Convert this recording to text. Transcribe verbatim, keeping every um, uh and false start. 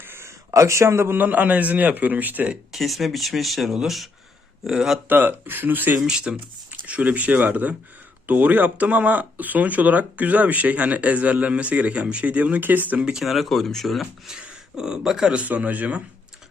Akşam da bunların analizini yapıyorum işte. Kesme biçme işleri olur. E, hatta şunu sevmiştim. Şöyle bir şey vardı. Doğru yaptım ama sonuç olarak güzel bir şey. Hani ezberlenmesi gereken bir şey diye bunu kestim. Bir kenara koydum şöyle. E, bakarız sonra acaba.